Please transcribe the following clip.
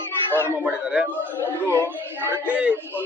ಪ್ರಾರಂಭ ಮಾಡಿದ್ದಾರೆ. ಇದು ಪ್ರತಿ.